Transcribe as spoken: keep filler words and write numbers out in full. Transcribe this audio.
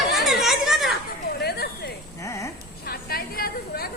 হ্যাঁ।